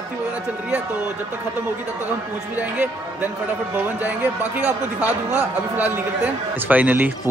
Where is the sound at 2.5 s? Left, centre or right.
Centre.